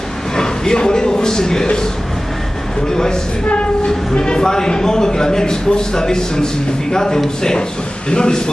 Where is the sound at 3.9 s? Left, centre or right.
Centre.